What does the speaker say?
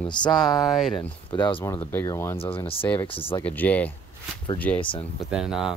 The side, but that was one of the bigger ones. I was gonna save it because it's like a J for Jason. But then